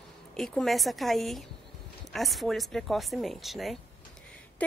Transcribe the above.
E começa a cair as folhas precocemente, né?